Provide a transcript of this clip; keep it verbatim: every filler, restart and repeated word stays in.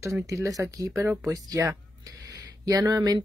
Transmitirles aquí, pero pues ya, ya nuevamente.